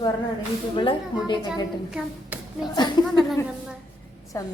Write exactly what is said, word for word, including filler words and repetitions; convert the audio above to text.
പറഞ്ഞാണെങ്കിൽ ഇവള് മുടിയൊക്കെ കെട്ടുന്നു. ചന്ദനം.